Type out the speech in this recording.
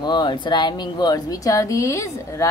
Words, rhyming words. Which are these?